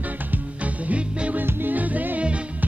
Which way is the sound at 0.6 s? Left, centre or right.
Right.